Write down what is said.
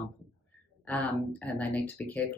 And they need to be careful.